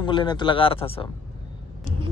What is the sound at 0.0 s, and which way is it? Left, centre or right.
Speech, centre.